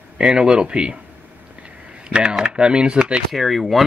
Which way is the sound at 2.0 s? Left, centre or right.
Right.